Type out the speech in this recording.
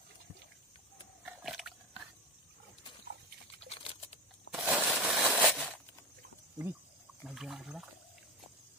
Ini, lagi mati dah.